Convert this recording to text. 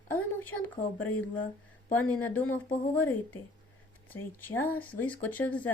Але мовчанка обридла, пан і надумав поговорити. В цей час вискочив.